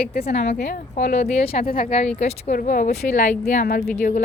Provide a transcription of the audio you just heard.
দেখতেছেন আমাকে ফলো দিয়ে সাথে থাকার রিকোয়েস্ট করব। অবশ্যই লাইক দিয়ে আমার ভিডিওগুলো।